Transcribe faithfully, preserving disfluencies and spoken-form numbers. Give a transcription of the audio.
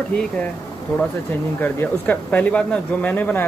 ठीक है, थोड़ा सा चेंजिंग कर दिया उसका। पहली बात ना, जो मैंने बनाया।